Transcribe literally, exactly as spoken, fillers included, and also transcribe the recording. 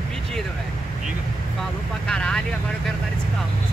Pedido, velho. Diga. Falou pra caralho e agora eu quero andar nesse carro, mano.